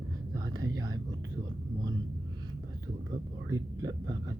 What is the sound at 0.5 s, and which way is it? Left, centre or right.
Speech, centre.